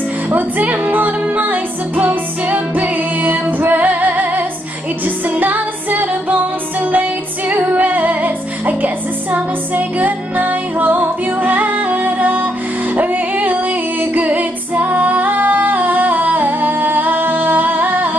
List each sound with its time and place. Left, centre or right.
0.3 s music: right
12.9 s female singing: right